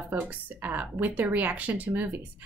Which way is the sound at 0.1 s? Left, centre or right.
Right.